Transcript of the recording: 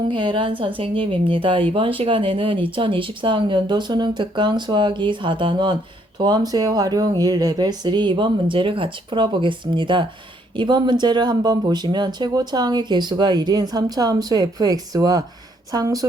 홍혜란 선생님입니다. 이번 시간에는 2024학년도 수능특강 수학 2 4단원 도함수의 활용 1 레벨 3 이번 문제를 같이 풀어보겠습니다. 이번 문제를 한번 보시면 최고차항의 계수가 1인 3차 함수 fx와 상수